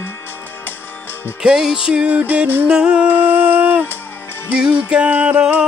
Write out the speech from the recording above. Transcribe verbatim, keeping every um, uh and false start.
In case you didn't know, you got all.